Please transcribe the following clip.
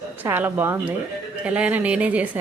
చాలా బాగుంది. ఎలా అయినా నేనే చేశాను.